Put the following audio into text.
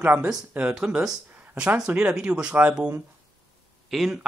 Clan drin bist, erscheinst du in jeder Videobeschreibung in